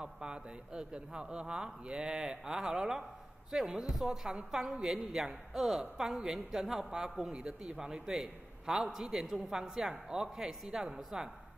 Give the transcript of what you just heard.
8等于2根号2哈，耶，啊，好了咯。所以我们是说，它方圆22，方圆根号8公里的地方，对不对？好，几点钟方向？OK，西塔怎么算？